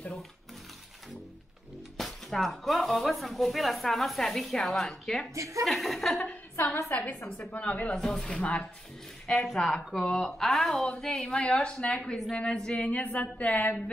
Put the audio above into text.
Tako, ovo sam kupila sama sebi helanke. Sama sebi sam se ponovila za 8. mart. E tako, a ovde ima još neko iznenađenje za tebe.